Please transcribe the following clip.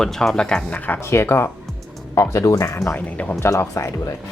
คนชอบแล้วกันนะครับเคก็ ออกจะดูหนาหน่อยหนึ่งเดี๋ยวผมจะลองใส่ดูเลย